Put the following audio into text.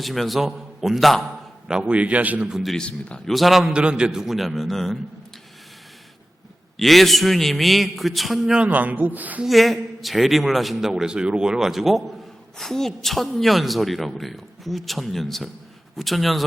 하시면서 온다라고 얘기하시는 분들이 있습니다. 이 사람들은 이제 누구냐면은 예수님이 그 천년왕국 후에 재림을 하신다고 그래서 요런 걸 가지고 후천년설이라고 그래요. 후천년설.